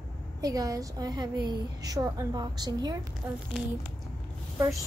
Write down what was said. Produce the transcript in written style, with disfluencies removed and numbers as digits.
Hey guys, I have a short unboxing here of the first